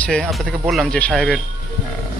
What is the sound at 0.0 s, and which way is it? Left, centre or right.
Speech, centre.